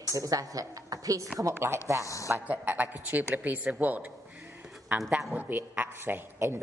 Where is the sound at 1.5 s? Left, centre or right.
Right.